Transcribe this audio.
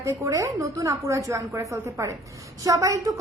করে নতুন আপুরা জয়েন করে ফেলতে পারে। সবাই একটু।